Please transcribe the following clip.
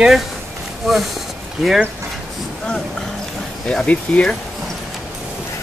Here. Here. A bit here.